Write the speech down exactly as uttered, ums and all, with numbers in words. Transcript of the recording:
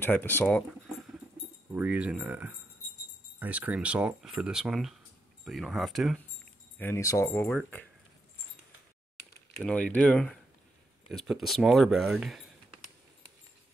Type of salt. We're using a ice cream salt for this one, but you don't have to. Any salt will work. Then all you do is put the smaller bag.